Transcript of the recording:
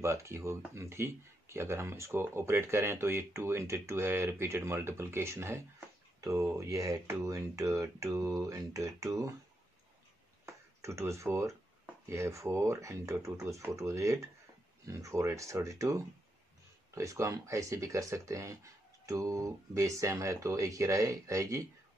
बात की हो थी कि अगर हम इसको ऑपरेट करें तो ये 2 इंटू 2 है, रिपीटेड मल्टीप्लिकेशन है, तो ये है 2 into 2 into 2, 2 2 4, ये है 4 into 2 2 4 2 8, 4 8 32। तो इसको हम ऐसे भी कर सकते हैं, 2 बेस सेम है तो एक ही रहेगी।